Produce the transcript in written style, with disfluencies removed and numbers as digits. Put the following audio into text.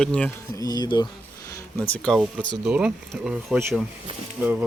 Сьогодні їду на цікаву процедуру. Хочу в